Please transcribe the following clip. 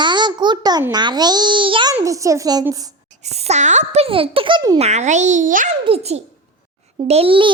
கூட்டம் நிறையா இருந்துச்சு ஃப்ரெண்ட்ஸ். சாப்பிட்றதுக்கு நிறையா இருந்துச்சு. டெல்லி.